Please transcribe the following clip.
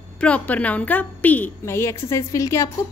Proper noun का P। मैं ये एक्सरसाइज फिल के आपको।